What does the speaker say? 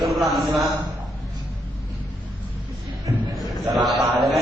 รูปร่างใช่ไหม จะลาตายแล้วไหม